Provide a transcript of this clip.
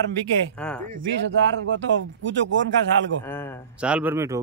बिके। हाँ। 20,000 को तो पूछो कौन का साल को। हाँ। साल भर में ठोक।